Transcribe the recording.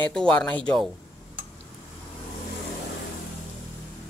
Itu warna hijau.